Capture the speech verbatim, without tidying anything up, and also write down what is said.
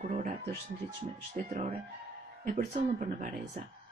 Kurora të shndritshme shtetërore, e përcollën për në varreza.